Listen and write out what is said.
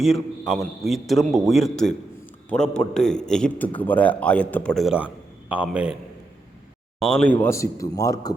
அவன் திரும்ப உயிர்த்து புறப்பட்டு எகிப்துக்கு வர ஆயத்தப்படுகிறான். ஆமேன். மாலை வாசிப்பு மார்க்.